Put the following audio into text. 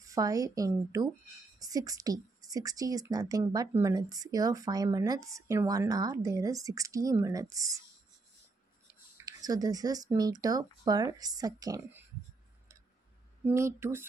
5 into 60. 60 is nothing but minutes. Here 5 minutes, in 1 hour there is 60 minutes. So this is meter per second. Need to